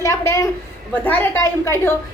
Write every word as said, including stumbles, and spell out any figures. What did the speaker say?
આપણે વધારે ટાઈમ કાઢ્યો.